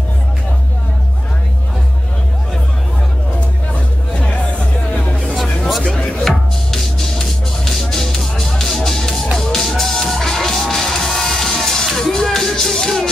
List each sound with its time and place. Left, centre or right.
4.1 s music: left
5.7 s music: centre